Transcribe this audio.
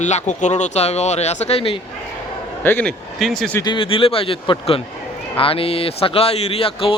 लाखो करोडोचा व्यवहार आहे असं काही नाही आहे की नाही. 3 CCTV दिले पाहिजेत पटकन आणि सगळा एरिया कवर.